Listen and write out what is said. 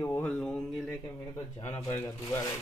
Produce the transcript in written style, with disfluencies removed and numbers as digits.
वो लुंगी लेके मेरे को जाना पड़ेगा दोबारा।